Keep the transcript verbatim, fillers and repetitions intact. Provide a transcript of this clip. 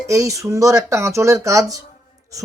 এই সুন্দর একটা আঁচলের কাজ।